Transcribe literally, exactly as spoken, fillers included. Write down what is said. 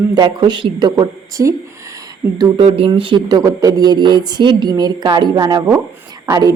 দেখো সিদ্ধ করছি, দুটো ডিম সিদ্ধ করতে দিয়ে দিয়েছি, ডিমের কারি বানাবো। আর।